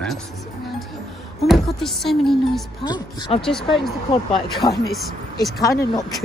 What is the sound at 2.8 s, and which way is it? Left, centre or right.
Music, centre.